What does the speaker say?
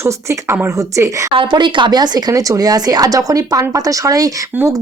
স্বস্তিক আমার হচ্ছে। তারপরে কাবেয়া সেখানে চলে আসে, আর যখনই পান পাতা সরাই মুখ।